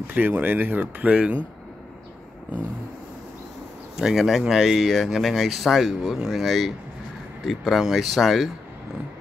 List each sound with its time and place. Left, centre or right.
0.0 s speech: right
3.9 s speech: centre